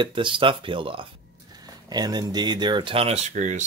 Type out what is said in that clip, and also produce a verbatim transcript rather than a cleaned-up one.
Get this stuff peeled off. And indeed, there are a ton of screws.